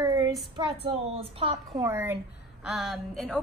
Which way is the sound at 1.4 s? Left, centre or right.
Right.